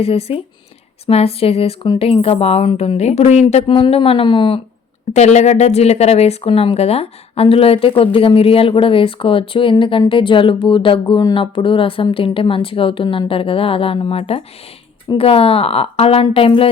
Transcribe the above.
వేసేసి స్మాష్ చేసేసుకుంటే ఇంకా బాగుంటుంది. ఇప్పుడు ఇంతకుముందు మనము తెల్లగడ్డ జీలకర్ర వేసుకున్నాం కదా, అందులో అయితే కొద్దిగా మిరియాలు కూడా వేసుకోవచ్చు. ఎందుకంటే జలుబు దగ్గు ఉన్నప్పుడు రసం తింటే మంచిగా అవుతుంది అంటారు కదా, అలా అనమాట. ఇంకా అలాంటి టైంలో.